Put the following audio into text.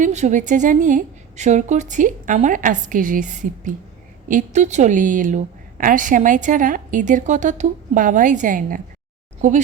শুভেচ্ছা জানিয়ে শুরু করছি আমার আজকের রেসিপি। ঈদ তো চলেই এলো, আর সেমাই ছাড়া ঈদের কথা তো ভাবাই যায় না। খুবই।